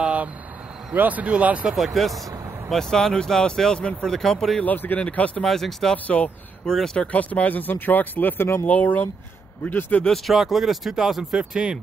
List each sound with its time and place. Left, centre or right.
0.0 s vehicle: right
0.9 s speech: right
2.0 s speech: centre
2.7 s speech: centre
4.6 s speech: left
4.9 s speech: left
5.4 s speech: centre
6.0 s speech: left
6.6 s speech: centre
7.1 s speech: left
8.4 s speech: left
8.6 s speech: left
10.0 s speech: centre
10.3 s speech: centre